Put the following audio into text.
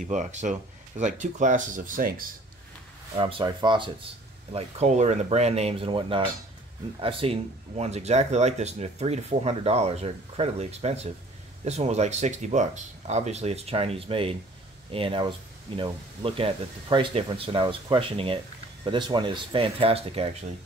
Bucks. So there's like two classes of sinks, or I'm sorry, faucets, like Kohler and the brand names and whatnot. I've seen ones exactly like this and they're $300 to $400. They're incredibly expensive. This one was like 60 bucks. Obviously it's Chinese made, and I was, you know, looking at the price difference and I was questioning it, but this one is fantastic actually.